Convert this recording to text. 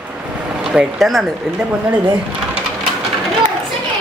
പെട്ടെന്നാണ് എന്റെ പൊന്നളില്ലേ.